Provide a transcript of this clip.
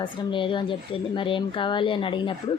అవసరం లేదు అని చెప్తుంది. మరి ఏం కావాలి అని అడిగినప్పుడు.